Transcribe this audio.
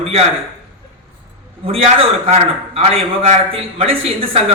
முடியாத ஒரு காரணம். ஆலய விவகாரத்தில் மலேசிய இந்து சங்கம்.